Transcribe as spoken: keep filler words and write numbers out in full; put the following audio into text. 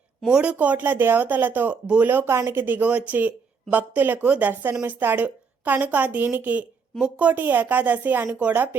మూడు కోట్ల దేవతలతో భూలోకానికి దిగివచ్చి భక్తులకు దర్శనమిస్తాడు. కనుక దీనికి ముక్కోటి ఏకాదశి అని కూడా.